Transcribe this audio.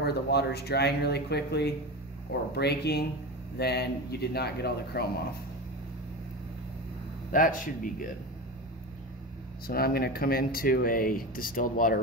Where the water's drying really quickly or breaking, then you did not get all the chrome off. That should be good. So now I'm going to come into a distilled water.